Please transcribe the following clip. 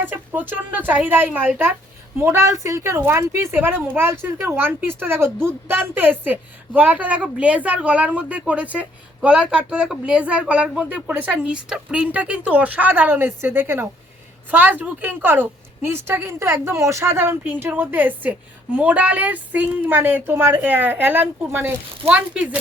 কাছে প্রচণ্ড চাহিদা এই মালটার। মোডাল সিল্কের ওয়ান পিস। এবারে মোডাল সিল্কের ওয়ান পিসটা দেখো, দুর্দান্ত এসছে। গলাটা দেখো, ব্লেজার গলার মধ্যে করেছে। গলার কাটটা দেখো, ব্লেজার গলার মধ্যে করেছে। আর নিচটা প্রিন্টটা কিন্তু অসাধারণ এসছে, দেখে নাও। ফার্স্ট বুকিং করো। নিচটা কিন্তু একদম অসাধারণ প্রিন্টের মধ্যে এসছে। মোডালের সিং মানে তোমার অ্যালানপুর মানে ওয়ান পিস।